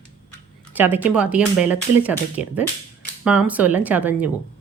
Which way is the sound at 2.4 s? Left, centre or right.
Centre.